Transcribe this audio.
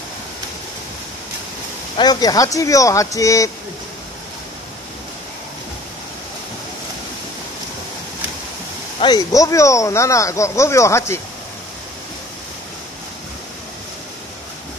はい、OK、8秒8。はい、5秒7、5秒8。